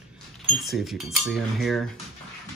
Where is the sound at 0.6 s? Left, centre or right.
Centre.